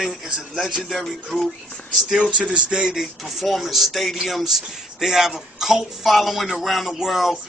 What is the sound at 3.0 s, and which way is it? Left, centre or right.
Speech, centre.